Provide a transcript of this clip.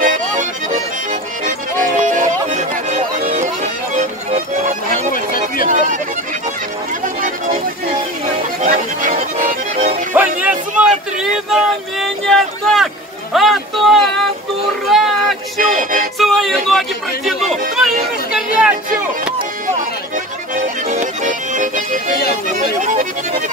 Не смотри на меня так, а то одурачу! Свои ноги протяну, твои раскорячу!